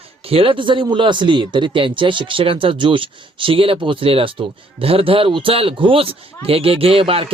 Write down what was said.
खेळत जरी मुलं असली तरी त्यांच्या शिक्षकांचा जोश शिगेला पोहोचलेला असतो. धर धर, उचल, घुस, घे घे घे बारक्या.